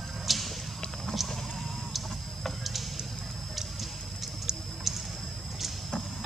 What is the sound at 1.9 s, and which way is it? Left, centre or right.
Tick-tock, centre.